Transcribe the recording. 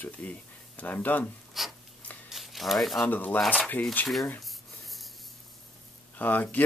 With E, and I'm done. All right, on to the last page here. Give